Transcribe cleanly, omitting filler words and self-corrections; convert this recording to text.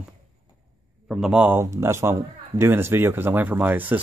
from the mall. That's why I'm doing this video, because I'm waiting for my assistant.